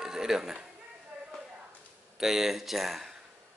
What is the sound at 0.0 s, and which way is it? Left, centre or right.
Speech, centre.